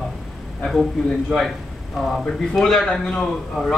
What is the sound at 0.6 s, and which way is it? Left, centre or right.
A man's voice, centre.